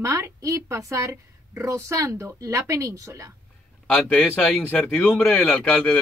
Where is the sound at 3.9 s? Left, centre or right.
Centre.